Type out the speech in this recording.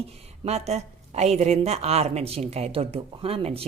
ಮತ್ತು 5ರಿಂದ 6 ಮೆಣಸಿನ್ಕಾಯಿ ದೊಡ್ಡ ಮೆಣಸಿನ್ಕಾಯಿ.